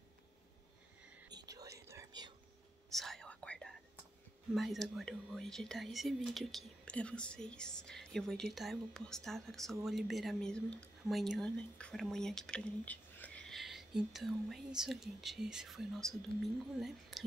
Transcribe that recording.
E Julie dormiu. Só eu acordada. Mas agora eu vou editar esse vídeo aqui pra vocês. Eu vou editar, eu vou postar, só que só vou liberar mesmo amanhã, né? Que for amanhã aqui pra gente. Então é isso, gente. Esse foi o nosso domingo, né?